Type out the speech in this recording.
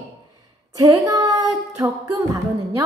제가 겪은 바로는요.